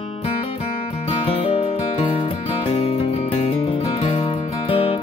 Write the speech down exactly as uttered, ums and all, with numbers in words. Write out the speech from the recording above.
(no speech)